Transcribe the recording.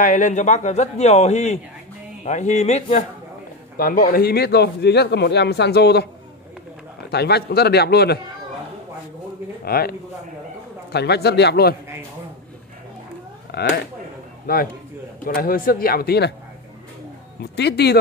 Này lên cho bác rất nhiều hi. Đấy, hi mít nhá. Toàn bộ là hi mít thôi, duy nhất có một em Sanzo thôi. Thành vách cũng rất là đẹp luôn này. Đấy. Thành vách rất đẹp luôn. Đấy. Đây, chỗ này hơi xước nhẹ một tí này. Một tí tí thôi.